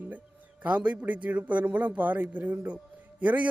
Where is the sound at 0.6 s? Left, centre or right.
Centre.